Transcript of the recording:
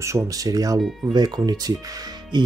Svom serijalu Vekovnici. I